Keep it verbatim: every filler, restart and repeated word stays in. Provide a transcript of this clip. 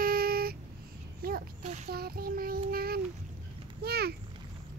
Yuk kita cari mainannya.